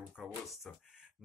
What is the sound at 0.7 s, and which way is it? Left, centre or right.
Speech, centre.